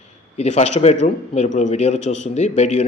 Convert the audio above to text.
ఇది first bedroom, మీరు ఇప్పుడు వీడియోలో చూస్తుంది. బెడ్.